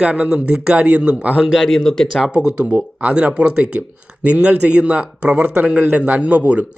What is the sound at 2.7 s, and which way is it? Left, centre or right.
Speech, right.